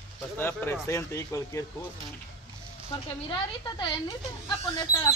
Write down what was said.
Para estar presente y cualquier cosa. Porque mira, ahorita te veniste a ponerte la